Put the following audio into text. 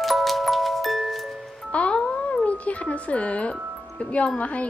อ๋อ มีที่คัดหนังสือยกย่องมาให้